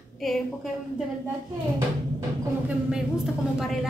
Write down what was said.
Porque de verdad que como que me gusta como para el